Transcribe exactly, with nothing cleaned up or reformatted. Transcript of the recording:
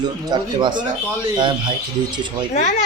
চারটে বাচ্চা, তাই ভাই খেতে দিচ্ছে সবাইকে।